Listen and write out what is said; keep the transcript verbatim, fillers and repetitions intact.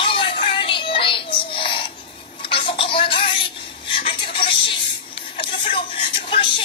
Work early. Wait. I for come work early. I take up on a shift. I take up on a shift.